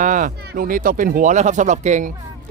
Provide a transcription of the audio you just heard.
ลูกนี้ต้องเป็นหัวแล้วครับสำหรับเก่ง